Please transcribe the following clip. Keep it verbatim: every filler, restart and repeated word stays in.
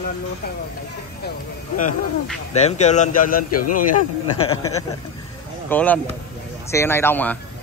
Để em kêu lên cho lên trưởng luôn nha. Cố lên. Xe này đông à.